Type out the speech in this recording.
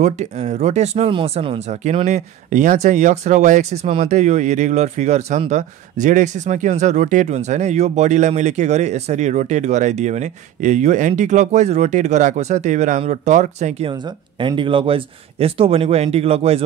Rotational motion हुन्छ, किनभने यहाँ चाहिँ यक्स र वाइ एक्सिसमा मात्रै यो इरेगुलर फिगर छ नि त। जेड एक्सिसमा के हुन्छ? रोटेट हुन्छ, हैन? यो बडीलाई मैले के गरेँ, यसरी रोटेट गराइदिएँ भने यो anti clockwise rotate गराएको छ, त्यही भएर हाम्रो टर्क चाहिँ के हुन्छ? Anti clockwise. यस्तो भनेको एन्टी क्लकवाइज।